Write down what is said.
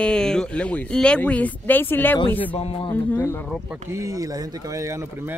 Lewis. Lewis, Daisy Lewis. Entonces vamos a meter la ropa aquí y la gente que vaya llegando primero.